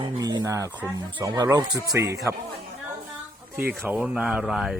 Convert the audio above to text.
มีนาคม 2564 ครับ ที่เขานาราย